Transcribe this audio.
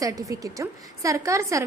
സർട്ടിഫിക്കറ്റും സർക്കാർ.